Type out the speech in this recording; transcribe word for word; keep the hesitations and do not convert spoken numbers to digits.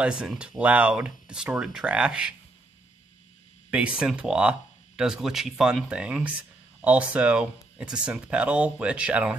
Pleasant, loud, distorted trash. Bass synth wah does glitchy fun things. Also, it's a synth pedal, which I don't